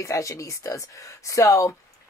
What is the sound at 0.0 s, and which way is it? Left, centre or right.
Speech, left.